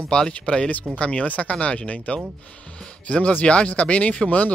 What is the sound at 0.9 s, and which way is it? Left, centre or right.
Speech, left.